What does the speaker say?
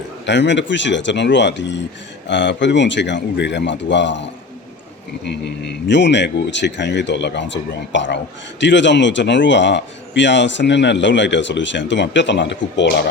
ဒါပေမဲ့တခုရှိတယ်ကျွန်တော်တို့ကဒီဖွဲ့စည်းပုံအခြေခံဥပဒေထဲမှာသူကမြို့နယ်ကိုအခြေခံ၍သော်၎င်းဆိုပြီးတော့ပါတော့ဒီတော့ကြောင့်မလို့ကျွန်တော်တို့က PR စနစ်နဲ့လုပ်လိုက်တယ်ဆိုလို့ရှိရင်သူကပြဿနာတစ်ခုပေါ်လာတာ။